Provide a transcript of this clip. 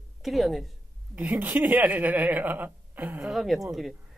綺麗やね。綺麗やねじゃないよ。鏡やと綺麗。